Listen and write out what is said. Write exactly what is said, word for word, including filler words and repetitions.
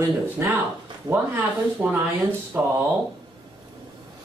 Windows. Now, what happens when I install